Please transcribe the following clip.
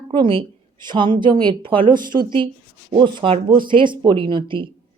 ক্রমে সংযমের ফলশ্রুতি ও সর্বশেষ পরিণতি।